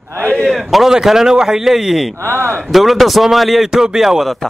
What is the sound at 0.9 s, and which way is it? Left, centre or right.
Speech, centre.